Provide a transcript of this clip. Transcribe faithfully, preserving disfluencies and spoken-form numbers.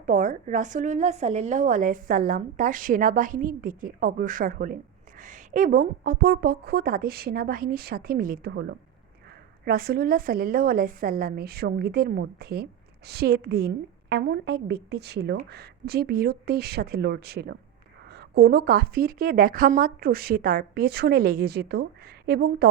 পর রাসূলুল্লাহ সাল্লাল্লাহু আলাইহি সাল্লাম তার সেনাবাহিনীর দিকে অগ্রসর হলেন এবং অপর পক্ষ তাদের সেনাবাহিনীর সাথে মিলিত হল। রাসূলুল্লাহ সাল্লাল্লাহু আলাইহি সাল্লামের সঙ্গীদের মধ্যে সেদিন এমন এক ব্যক্তি ছিল যে বীরত্বের সাথে লড়ছিল। কোনো কাফিরকে দেখা মাত্র সে তার পেছনে লেগে যেত এবং।